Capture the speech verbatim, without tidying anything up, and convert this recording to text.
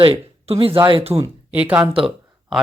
तुम्ही जा येथून एकांत.